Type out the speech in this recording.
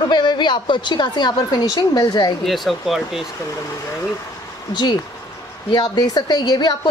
रुपए में भी आपको अच्छी खासी यहाँ पर फिनिशिंग मिल जाएगी। ये सब क्वालिटी इसके अंदर मिल जाएंगी। जी, ये आप देख सकते हैं, ये भी आपको।